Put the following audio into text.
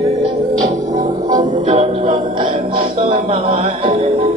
And so am I.